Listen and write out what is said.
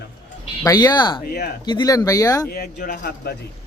ভাইয়া, ভাইয়া। কি দিলেন ভাইয়া? এই এক জোড়া হাত বাজি।